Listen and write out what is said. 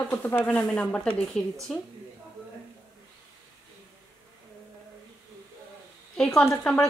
করতে পারবেন, আমি নাম্বারটা দেখিয়ে দিচ্ছি। এই কন্ট্যাক্ট নাম্বারে।